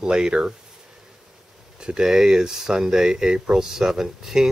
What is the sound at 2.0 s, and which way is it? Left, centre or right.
Speech, centre.